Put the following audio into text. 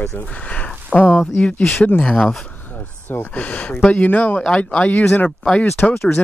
Oh, you shouldn't have. That's so freaking creepy. But you know, I use toasters.